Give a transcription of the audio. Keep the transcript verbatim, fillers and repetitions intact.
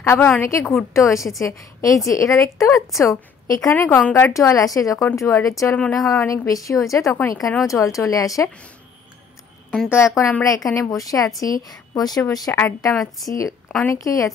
আবার অনেকে ঘুরতেও এসেছে। এই যে এটা দেখতে পাচ্ছ, এখানে গঙ্গার জল আসে, যখন জোয়ারের জল মনে হয় অনেক বেশি হয়ে যায় তখন এখানেও জল চলে আসে। তো এখন আমরা এখানে বসে আছি, বসে বসে আড্ডা মারছি, অনেকেই আছে।